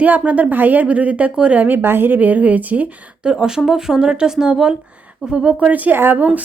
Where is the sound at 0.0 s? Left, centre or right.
Right.